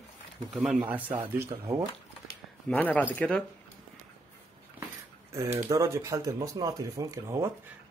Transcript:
وكمان معاه ساعة digital اهوت. معانا بعد كده ده راديو بحالة المصنع، تليفون كده اهوت.